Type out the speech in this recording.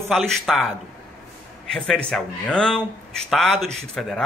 Falo Estado, refere-se à União, Estado, Distrito Federal.